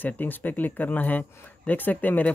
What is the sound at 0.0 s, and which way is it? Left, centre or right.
Speech, left.